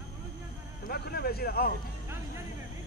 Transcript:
နံပါတ်9ပဲရှိတာအောင်။